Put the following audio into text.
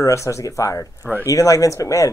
Wrestlers to get fired. Right. Even like Vince McMahon.